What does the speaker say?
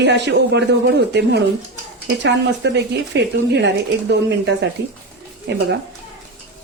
ही अशी ओबडधोबड होते म्हणून हे छान मस्तपैकी फेटून घेणार आहे 1-2 मिनिटासाठी. हे बघा.